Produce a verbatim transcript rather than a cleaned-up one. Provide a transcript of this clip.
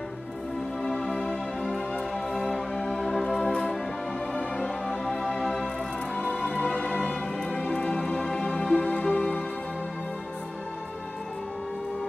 (no speech)